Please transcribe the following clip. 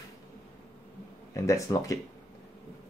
And that's Lockit.